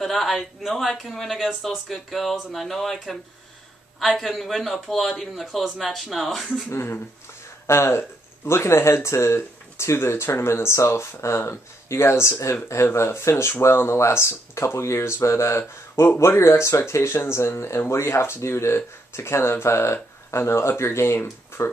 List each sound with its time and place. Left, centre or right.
0.0 s speech: centre
6.7 s speech: left
7.6 s speech: left